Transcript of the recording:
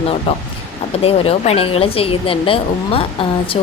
കേട്ടോ. അപ്പോൾ ദേ ഓരോ പണികൾ ചെയ്യുന്നുണ്ട്. ഉമ്മ.